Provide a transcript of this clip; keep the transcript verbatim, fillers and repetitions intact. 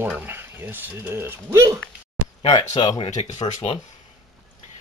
Warm. Yes, it is. Woo! All right, so we're gonna take the first one.